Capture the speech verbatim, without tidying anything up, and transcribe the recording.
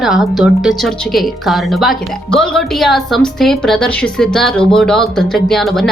ದೊಡ್ಡ ಚರ್ಚೆಗೆ ಕಾರಣವಾಗಿದೆ. ಗೋಲ್ಗೋಟಿಯಾ ಸಂಸ್ಥೆ ಪ್ರದರ್ಶಿಸಿದ್ದ ರೋಬೋಡಾಗ್ ತಂತ್ರಜ್ಞಾನವನ್ನ.